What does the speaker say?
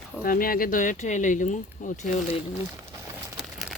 তো আমি আগে দইয়ের ট্রে লইলিমু, উঠেও লইলিমু।